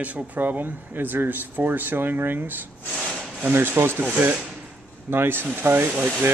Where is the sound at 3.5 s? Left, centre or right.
Right.